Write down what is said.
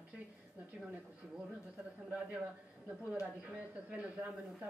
Znači imam neku sigurnost. Do sada sam radila na puno radnih mesta, sve na zamenu.